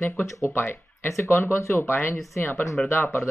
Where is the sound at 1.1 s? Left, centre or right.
Left.